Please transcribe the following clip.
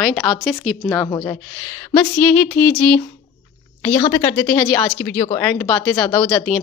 आपसे स्किप ना हो जाए। बस यही थी जी। यहाँ पे कर देते हैं जी आज की वीडियो को एंड। बातें ज़्यादा हो जाती हैं।